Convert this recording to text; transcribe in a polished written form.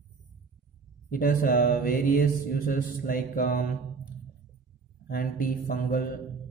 It has various uses like antifungal.